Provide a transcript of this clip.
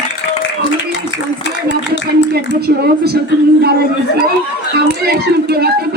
हमारे आश्रम से रात्रपाली के अध्यक्ष हो तो शंकर दादा जैसे हमारे आश्रम के रात्र।